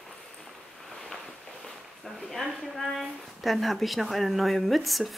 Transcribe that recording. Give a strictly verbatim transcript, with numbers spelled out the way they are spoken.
Noch die Ärmchen rein. Dann habe ich noch eine neue Mütze.